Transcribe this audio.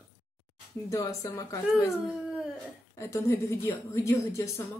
Да, самокат возьми. Это он говорит, где самокат?